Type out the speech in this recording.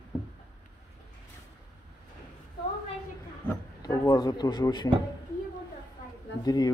Эта ваза тоже очень древняя.